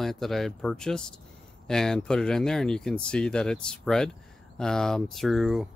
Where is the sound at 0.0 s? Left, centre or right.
Centre.